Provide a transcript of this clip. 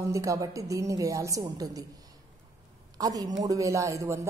ఉంది కాబట్టి దీన్ని వేయాల్సి ఉంటుంది. అది 3500.